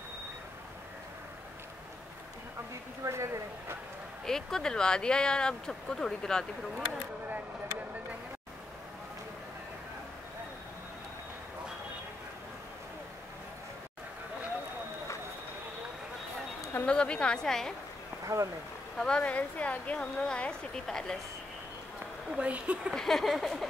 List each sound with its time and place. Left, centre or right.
3.0 s speech: right
4.3 s speech: centre
16.8 s speech: centre
18.2 s speech: right
18.9 s a woman's voice: centre
22.4 s speech: right
22.9 s a sound: centre